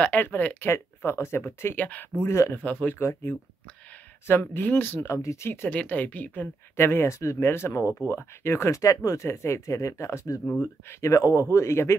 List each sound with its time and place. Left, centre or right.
0.0 s speech: left
0.7 s speech: left
2.2 s speech: left
2.6 s speech: left
3.0 s speech: left
4.6 s speech: left
5.7 s speech: left
6.8 s speech: left